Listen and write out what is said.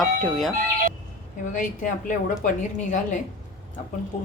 ठेवूया. हे बघा, इथे आपलं एवढं पनीर निघालं आहे. आपण पूर्ण.